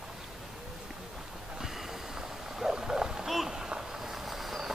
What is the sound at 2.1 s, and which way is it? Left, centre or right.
Hoot, centre.